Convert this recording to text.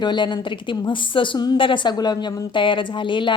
फिरवल्यानंतर किती मस्त सुंदर असा गुलाबजामुन तयार झालेला.